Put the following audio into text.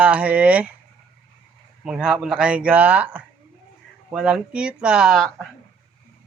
Biyahe. Maghapon nakahiga. Walang kita.